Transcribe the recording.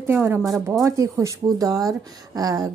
और हमारा बहुत ही खुशबूदार।